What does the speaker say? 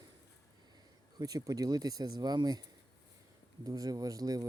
Хочу поділитися з вами дуже важливою.